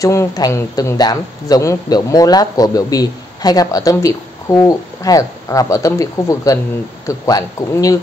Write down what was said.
Trung thành từng đám giống biểu mô lát của biểu bì, hay gặp ở tâm vị khu vực gần thực quản cũng như.